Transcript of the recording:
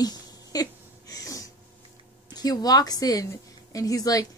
He walks in and he's like,